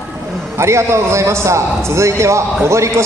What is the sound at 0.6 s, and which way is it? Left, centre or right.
A man's voice, right.